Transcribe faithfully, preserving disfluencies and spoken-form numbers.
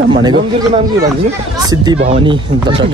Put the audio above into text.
भनेको मन्दिरको नाम के भन्छ? सिद्धि भवानी।